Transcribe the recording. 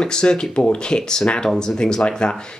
Circuit board kits and add-ons and things like that.